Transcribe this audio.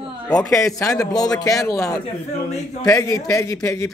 Okay, it's time to blow the candle out. Peggy, Peggy, Peggy.